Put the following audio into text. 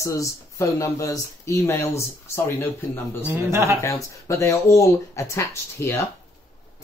Phone numbers, emails, sorry, no PIN numbers for their bank accounts, but they are all attached here.